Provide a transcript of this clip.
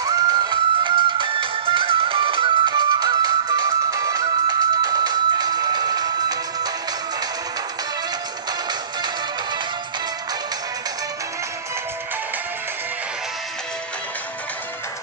(no speech)